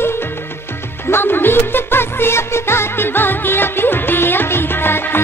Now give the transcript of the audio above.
මම මීට පස්සේ අපේ තාත්ති වාගේ අපි ඔබේ අපේ තාත්ති.